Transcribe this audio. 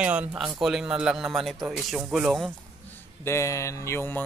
Ngayon, ang kulang na lang naman ito is yung gulong. Then yung mga